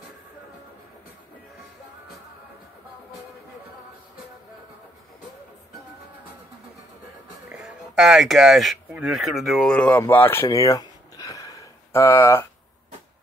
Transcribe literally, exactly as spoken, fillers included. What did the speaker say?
Alright guys, we're just gonna do a little unboxing here. Uh,